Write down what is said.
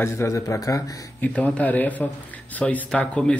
De trazer para cá. Então a tarefa só está começando.